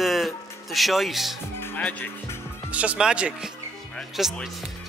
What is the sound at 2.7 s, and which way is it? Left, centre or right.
Speech, centre.